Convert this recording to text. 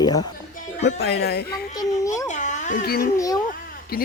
ไม่ไปไหน มันกินนิ้ว มันกิน นิ้ว